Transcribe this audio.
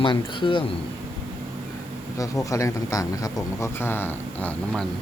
มันเครื่อง แล้วก็พวกค่าแรงต่างๆนะครับผมแล้วก็ค่าน้ำมัน